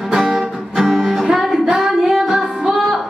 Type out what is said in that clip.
Когда небосвод.